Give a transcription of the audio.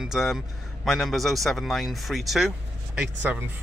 And my number's 07932 873.